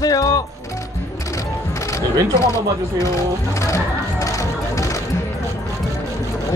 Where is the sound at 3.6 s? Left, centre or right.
Left.